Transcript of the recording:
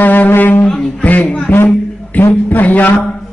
เล็งเพ่งพิษทิพยะ